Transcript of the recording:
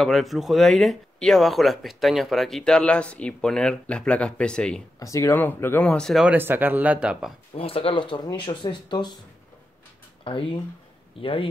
Para el flujo de aire y abajo las pestañas para quitarlas y poner las placas PCI. Así que lo que vamos a hacer ahora es sacar la tapa. Vamos a sacar los tornillos estos, ahí y ahí.